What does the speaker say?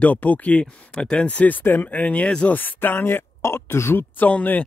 Dopóki ten system nie zostanie odrzucony.